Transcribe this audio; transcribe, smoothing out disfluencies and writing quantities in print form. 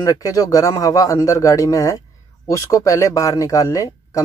रखे जो गर्म हवा अंदर गाड़ी में है उसको पहले बाहर निकाल ले। कम।